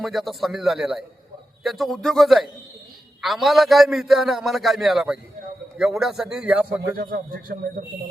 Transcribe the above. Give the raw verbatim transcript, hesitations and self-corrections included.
मध्ये आता सामील झालेला आहे. त्यांचा उद्योगच आहे, आम्हाला काय मिळतंय आणि आम्हाला काय मिळायला पाहिजे, एवढ्यासाठी या पद्धतीचं ऑब्जेक्शन नाही तर तुम्हाला.